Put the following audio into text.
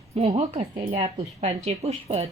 मोहक असलेल्या पुष्पांचे पुष्प.